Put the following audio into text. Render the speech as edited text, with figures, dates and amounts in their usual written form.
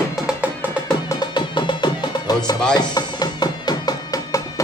हो, शाबाश.